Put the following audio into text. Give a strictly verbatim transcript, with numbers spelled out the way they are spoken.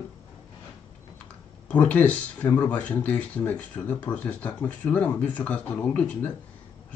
Protez femur başını değiştirmek istiyorlar. Protez takmak istiyorlar ama birçok hastalığı olduğu için de.